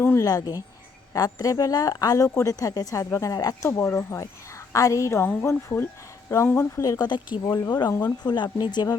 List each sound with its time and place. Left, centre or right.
0.2 s a woman's voice: left
3.3 s a woman's voice: left
3.7 s speech: left
4.7 s speech: left
5.2 s speech: left
6.8 s a woman's voice: left
7.1 s speech: left
7.4 s speech: left
7.9 s speech: left